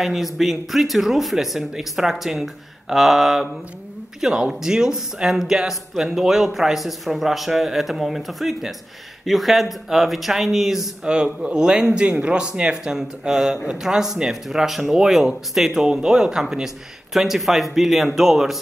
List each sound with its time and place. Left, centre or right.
0.0 s speech: centre
11.1 s speech: centre